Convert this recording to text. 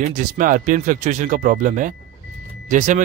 जिसमें RPM fluctuation का problem है। जैसे मैं